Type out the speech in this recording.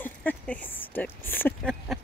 These sticks.